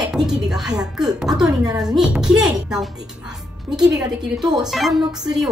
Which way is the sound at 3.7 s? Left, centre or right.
Centre.